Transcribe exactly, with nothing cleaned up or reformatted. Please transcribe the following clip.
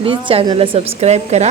Please चॅनलला subscribe करा.